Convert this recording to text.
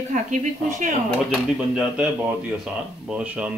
खा के भी खुश है और बहुत जल्दी बन जाता है, बहुत ही आसान, बहुत शानदार।